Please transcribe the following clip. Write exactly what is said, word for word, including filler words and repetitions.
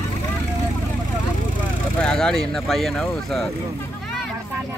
तपाईँ अगाडि हिँड्न पाइएन हौ सर।